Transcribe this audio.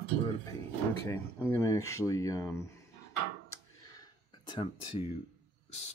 What a pain. Okay, I'm going to actually attempt to